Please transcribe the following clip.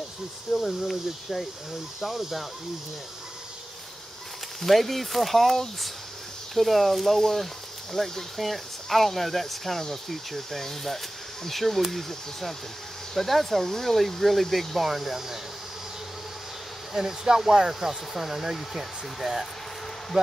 It's still in really good shape, and we've thought about using it maybe for hogs, put a lower electric fence. I don't know, that's kind of a future thing, but I'm sure we'll use it for something. But that's a really, really big barn down there. And it's got wire across the front. I know you can't see that.